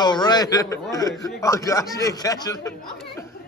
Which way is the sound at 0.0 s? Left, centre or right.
Centre.